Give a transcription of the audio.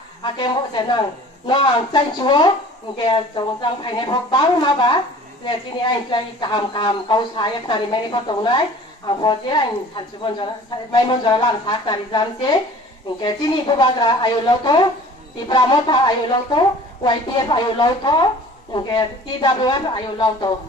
Akhe bo se nang no ang chainchu ou, hing khe chung jang phainai pho gbangma ba, le chini aini slái kaham kaham kau sa ye khnari mai ni pho tongnai, ang pho je aini sanchu mo jora, maimo jora le ang sa khnari jam se, hing khe chini bubagra ayu lau tho, Tipra Motha ayu lau tho, YTF ayu lau tho, hing khe TWF ayu lau tho.